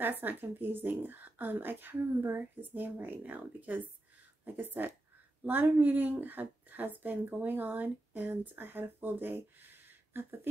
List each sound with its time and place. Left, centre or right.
0.0 s a woman's voice: right